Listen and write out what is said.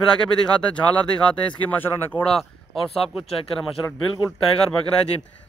फिर आगे भी दिखाते हैं, झालर दिखाते हैं इसकी माशाल्लाह, नकोड़ा और सब कुछ चेक करें माशाल्लाह, बिल्कुल टाइगर बकरा है जी।